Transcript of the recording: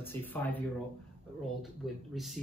Let's say 5-year-old would receive.